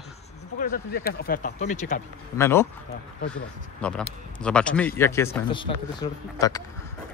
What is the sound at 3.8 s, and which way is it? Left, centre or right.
Speech, centre.